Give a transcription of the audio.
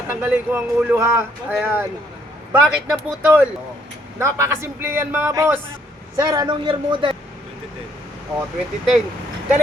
Tanggalin ko ang ulo ha. Ayan. Bakit naputol? Napakasimple yan mga boss. Sir, anong year model? 2010. Oh, 2010.